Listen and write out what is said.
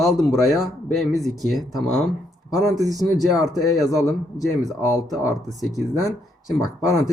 Aldım buraya. B'miz 2. Tamam. Parantez içinde C artı E yazalım. C'miz 6 artı 8'den. Şimdi bak, parantez.